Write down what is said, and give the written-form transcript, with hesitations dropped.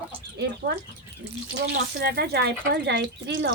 এরপর পুরো মশলাটা জায়ফল, জায়িত্রী,